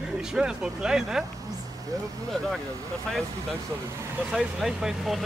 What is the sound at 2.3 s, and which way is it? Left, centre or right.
Speech, centre.